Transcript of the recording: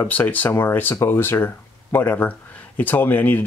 Website somewhere, I suppose, or whatever. He told me I needed